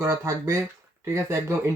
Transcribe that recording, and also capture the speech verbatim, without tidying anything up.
করা থাকবে, ঠিক আছে, একদম।